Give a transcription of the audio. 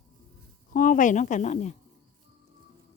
ห่อไว้เนาะค่ะเนาะเนี่ย